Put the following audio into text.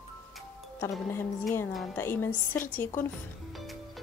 طربناها مزيانه. دائما السر تيكون في.